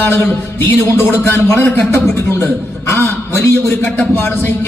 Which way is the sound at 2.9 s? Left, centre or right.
Left.